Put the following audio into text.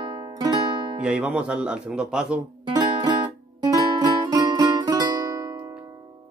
Y ahí vamos al segundo paso.